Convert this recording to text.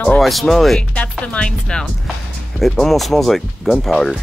Oh, I smell it. That's the mine smell. It almost smells like gunpowder.